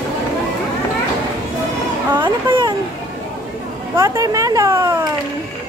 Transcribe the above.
Oh, ano pa yan? Watermelon.